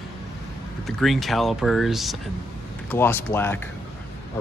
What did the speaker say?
With the green calipers and the gloss black.